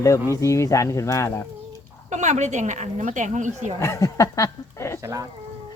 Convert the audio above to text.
เริ่มมีสีมีสันขึ้นมาแล้ว ลงมาบ่ได้แต่งหน้าอันมาแต่งห้องอีเสี่ยว ฉลาด